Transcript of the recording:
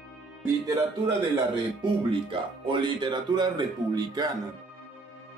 Literatura de la República o literatura republicana.